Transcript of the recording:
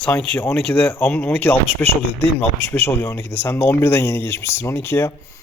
Sanki 12'de 65 oluyor değil mi? 65 oluyor 12'de. Sen de 11'den yeni geçmişsin 12'ye.